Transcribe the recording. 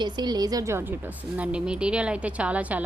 వచ్చేసి laser georgette వస్తుందండి. Material అయితే చాలా చాలా.